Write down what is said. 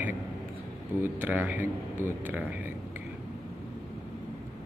Putra Hek, Putra Hek.